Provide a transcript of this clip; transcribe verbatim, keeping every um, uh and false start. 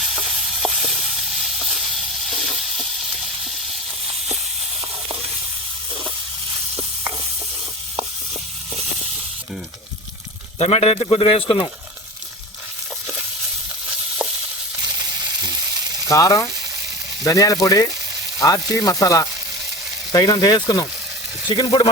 టమాటాలు అయితే కొద్దిగా వేసుకున్నాం. కారం, ధనియాల పొడి, ఆచి మసాలా తగినంత వేసుకున్నాం. చికెన్ పొడి.